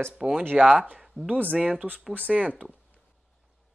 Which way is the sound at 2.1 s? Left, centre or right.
Right.